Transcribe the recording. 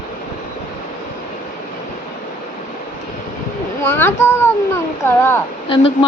మాట్లాడున్నాను కదా. ఎందుకు?